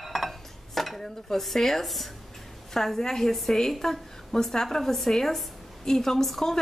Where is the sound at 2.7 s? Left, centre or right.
Centre.